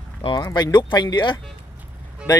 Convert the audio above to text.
Đó, vành đúc phanh đĩa. Đầy.